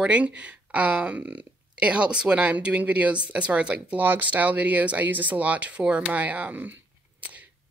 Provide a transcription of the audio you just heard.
It helps when I'm doing videos as far as like vlog style videos. I use this a lot for my